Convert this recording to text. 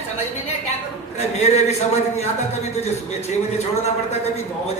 समझ में नहीं, क्या करूं? अरे मेरे भी समझ नहीं आता, कभी तुझे सुबह 6 बजे छोड़ना पड़ता, कभी 9 बजे।